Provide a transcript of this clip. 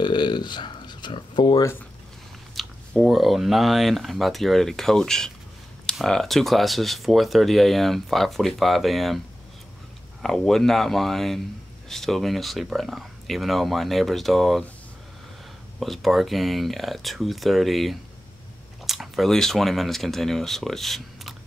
It is September 4th, 4:09. I'm about to get ready to coach two classes, 4:30 a.m., 5:45 a.m. I would not mind still being asleep right now, even though my neighbor's dog was barking at 2:30 for at least 20 minutes continuous, which